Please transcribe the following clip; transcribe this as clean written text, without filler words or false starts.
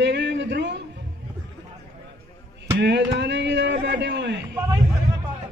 देख रहे हैं मित्रों, शहजादे की तरह बैठे हुए हैं।